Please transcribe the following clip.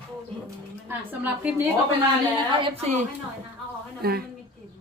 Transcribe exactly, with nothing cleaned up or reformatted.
อ่ะสำหรับคลิปนี้ก็ประมาณนี้นะคะ เอฟ ซี ให้หน่อยนะเอาออกให้หน่อยมันมีกลิ่น